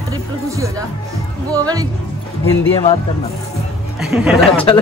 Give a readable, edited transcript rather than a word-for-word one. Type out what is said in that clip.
Triple खुशी हो जा वो वाली। हिंदी में बात करना।